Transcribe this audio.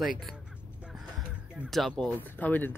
Like doubled, probably did.